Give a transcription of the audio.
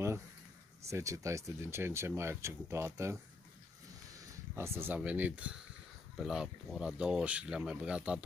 Seceta este din ce în ce mai accentuată. Astăzi am venit pe la ora 2 și le-am mai băgat apă.